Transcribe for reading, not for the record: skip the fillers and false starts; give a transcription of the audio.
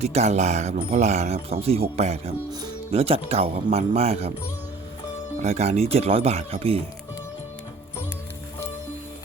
ที่การลาครับหลวงพ่อลานะครับ2468ครับเนื้อจัดเก่าครับมันมากครับ รายการนี้700 บาทครับพี่